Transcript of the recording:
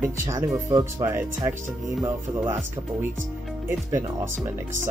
Been chatting with folks via text and email for the last couple weeks. It's been awesome and exciting.